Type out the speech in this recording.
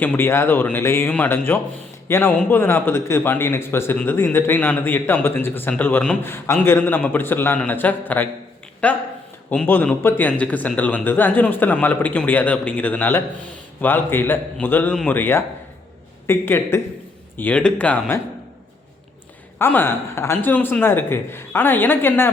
முடியாத ஒரு நிலையையும் அடைஞ்சோம். ஏன்னா 9:40க்கு பாண்டியன் எக்ஸ்பிரஸ் இருந்தது. இந்த ட்ரெயின் ஆனது 8:55க்கு சென்ட்ரல் வரணும். அங்கேருந்து நம்ம பிடிச்சிடலாம்னு நினச்சா கரெக்டாக 9:35க்கு சென்ட்ரல் வந்தது. 5 நிமிஷத்தில் நம்மளால் பிடிக்க முடியாது அப்படிங்கிறதுனால வாழ்க்கையில் முதல் முறையாக டிக்கெட்டு எடுக்காமல், ஆமாம் 5 நிமிஷம்தான் இருக்குது. ஆனால் எனக்கு என்ன